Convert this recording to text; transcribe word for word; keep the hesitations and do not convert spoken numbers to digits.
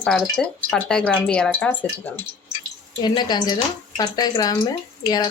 இப்போ அடுத்து பட்டை, கிராம்பு, ஏலக்காய் சேர்த்துக்கலாம். எண்ணெய் காஞ்சதும் பட்டை, கிராம்பு, ஏலக்காய்.